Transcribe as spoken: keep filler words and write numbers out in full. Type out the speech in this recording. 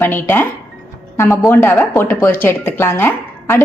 பண்ணிட்டேன். நம்ம போண்டாவை போட்டு பொரிச்சு எடுத்துக்கலாங்க.